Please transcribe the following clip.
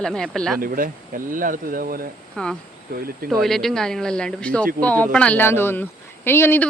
മാപ്പല്ല. ഇവിടെ എല്ലായിടത്തും ഇതേപോലെ ടോയ്ലറ്റും കാര്യങ്ങളെല്ലാം ഉണ്ട്. പക്ഷെ ഒപ്പം ഓപ്പൺ അല്ലാന്ന് തോന്നുന്നു. എനിക്കൊന്നും ഇത്.